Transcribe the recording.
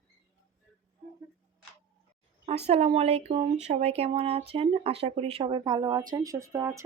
আসসালামু আলাইকুম, সবাই কেমন আছেন? আশা করি সবাই ভালো আছেন, সুস্থ আছেন।